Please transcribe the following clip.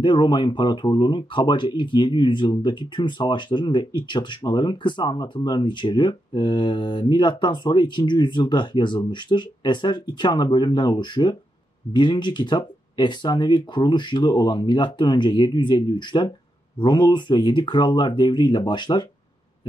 Roma İmparatorluğu'nun kabaca ilk 700 yılındaki tüm savaşların ve iç çatışmaların kısa anlatımlarını içeriyor. Milattan sonra 2. yüzyılda yazılmıştır. Eser iki ana bölümden oluşuyor. Birinci kitap efsanevi kuruluş yılı olan milattan önce 753'ten Romulus ve Yedi Krallar devriyle başlar.